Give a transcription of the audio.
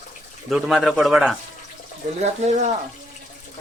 ದುಡ್ಡು ಮಾತ್ರ ಕೊಡ್ಬೇಡ. ಎಲ್ಲಿಗೆ ಹಾಕ್ಲಿ ಈಗ?